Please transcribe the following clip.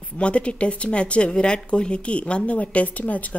మొదటి test match Virat కోహ్లీకి 100వ test మ్యాచ్గా.